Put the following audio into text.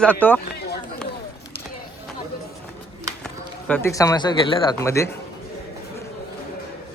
जातो. प्रत्येक समस्या गेल्यात आतमध्ये.